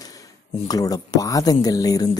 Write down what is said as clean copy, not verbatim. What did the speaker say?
உங்களோட பாதங்கள்ல இருந்து.